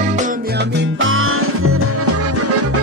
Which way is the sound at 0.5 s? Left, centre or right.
Right.